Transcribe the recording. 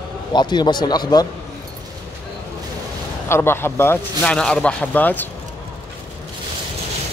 واعطيني بصل أخضر 4 حبات، نعناع 4 حبات.